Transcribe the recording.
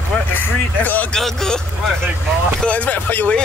What the freak? Go, go, go. What? Go, it's right by your head.